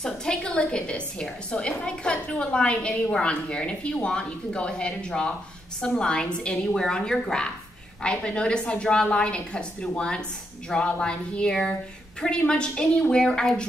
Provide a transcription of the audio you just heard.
So take a look at this here. So if I cut through a line anywhere on here, and if you want, you can go ahead and draw some lines anywhere on your graph, right? But notice I draw a line, it cuts through once, draw a line here. Pretty much anywhere I